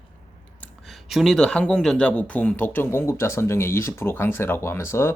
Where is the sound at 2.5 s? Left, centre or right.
Left.